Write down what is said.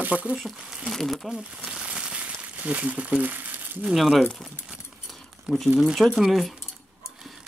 Покрышек для камер. Очень такой, мне нравится. Очень замечательный.